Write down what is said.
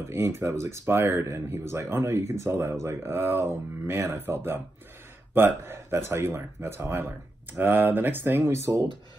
Ink that was expired, and he was like, oh no, you can sell that. I was like, oh man, I felt dumb. But that's how you learn. That's how I learn. The next thing we sold